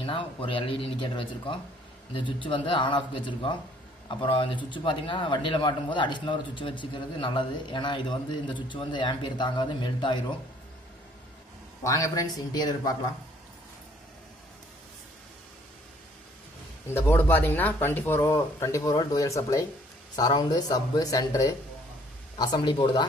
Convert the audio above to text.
ஒரு LED indicator வச்சுருக்கோம். இந்த சுவிட்ச் வந்து ஆன் ஆஃப்க்கு வச்சுருக்கோம். அப்புறம் இந்த சுவிட்ச் பார்த்தீங்கன்னா வண்டியில் மாட்டும் போது அடிஷ்னலாக ஒரு சுவிட்ச் வச்சுக்கிறது நல்லது. ஏன்னா இது வந்து இந்த சுவிட்ச் வந்து ஆம்பியர் தாங்காது, மெல்ட் ஆயிரும். வாங்க ஃப்ரெண்ட்ஸ், இன்டீரியர் பார்க்கலாம். இந்த போர்டு பார்த்தீங்கன்னா 24 volt dual supply, surround, sub, centre, assembly board தான்.